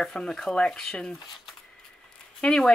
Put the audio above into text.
From the collection. Anyway,